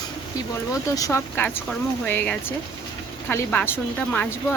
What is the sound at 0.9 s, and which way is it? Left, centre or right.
Speech, centre.